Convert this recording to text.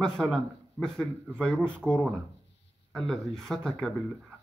مثلا مثل فيروس كورونا الذي فتك.